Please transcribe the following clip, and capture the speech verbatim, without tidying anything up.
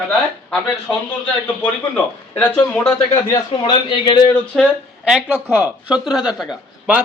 যায় আপনার সৌন্দর্য একদম পরিপূর্ণ। এটা হচ্ছে মোটা চাকা দিনাজপুর মডেল। এই গাড়ির হচ্ছে এক লক্ষ সত্তর হাজার টাকা। বা।